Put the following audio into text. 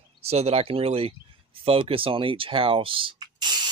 so that I can really focus on each house.